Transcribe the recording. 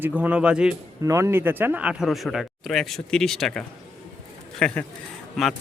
ঘনবাজির নন নিতে চান 1800 টাকা, মাত্র 130 টাকা। মাত্র।